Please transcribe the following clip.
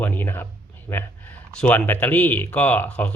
นี้นะครับเห็นไหมส่วนแบตเตอรี่ก็เขา